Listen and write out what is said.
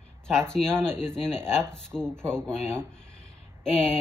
Tatiana is in the after-school program, and